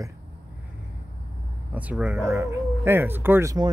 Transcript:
Lots of running around. Anyways, gorgeous morning.